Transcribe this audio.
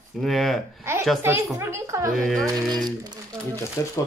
Nie, ciasteczko. To jest w drugim kolorze. Nie ciasteczko.